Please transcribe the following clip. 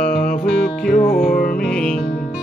Love will cure me.